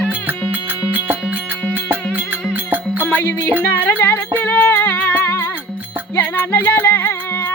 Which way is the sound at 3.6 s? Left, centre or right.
Left.